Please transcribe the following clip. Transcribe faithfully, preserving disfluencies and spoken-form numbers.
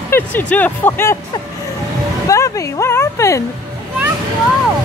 Did you do a flip? Bubby, what happened?